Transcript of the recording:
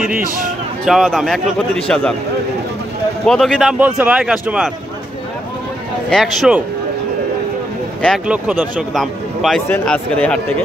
30 চাওয়া দাম, 1,30,000। কত কি দাম বলছে ভাই কাস্টমার? 100, 1 লক্ষ দর্শক দাম পাইছেন আজকের এই হাট থেকে।